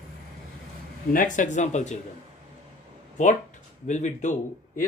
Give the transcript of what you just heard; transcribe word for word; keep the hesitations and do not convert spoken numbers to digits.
Next example, children. What will we do if